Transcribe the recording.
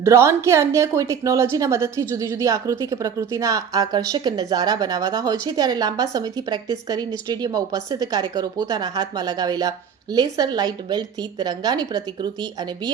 drone કે અન્ય કોઈ ટેકનોલોજીના મદદથી જુદી જુદી આકૃતિ કે પ્રકૃતિના આકર્ષક નજારા બનાવાતા હોય છે, ત્યારે લાંબા સમયથી પ્રેક્ટિસ કરીને સ્ટેડિયમમાં ઉપસ્થિત કાર્યકરો પોતાના હાથમાં લગાવેલા લેસર લાઇટ બેલ્ટથી તિરંગાની પ્રતિકૃતિ અને